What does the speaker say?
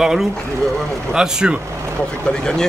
Barlou, assume. Je pensais que t'allais gagner.